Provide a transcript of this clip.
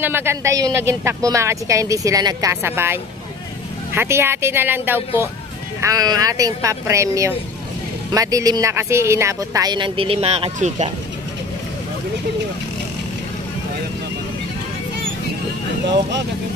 Na maganda yung naging takbo mga kachika, hindi sila nagkasabay. Hati-hati na lang daw po ang ating papremyo. Madilim na kasi, inabot tayo ng dilim mga kachika.